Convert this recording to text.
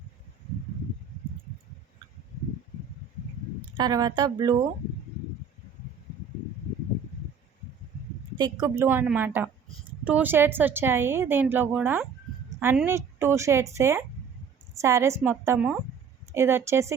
తర్వాత blue, thick blue అనమాట. 2 shades వచ్చాయి దీంట్లో కూడా, అన్ని 2 షేడ్సే శారీస్ మొత్తము. ఇది వచ్చేసి.